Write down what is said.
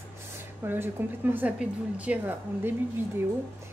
Voilà, j'ai complètement zappé de vous le dire en début de vidéo.